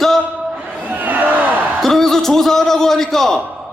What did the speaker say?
그러면서 조사하라고 하니까.